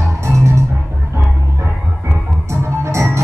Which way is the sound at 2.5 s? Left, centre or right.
Right.